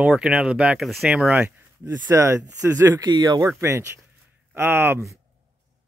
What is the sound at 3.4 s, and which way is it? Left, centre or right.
Speech, right.